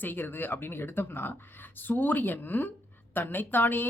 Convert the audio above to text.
செய்கிறது அப்படின்னு எடுத்தோம்னா, சூரியன் தன்னைத்தானே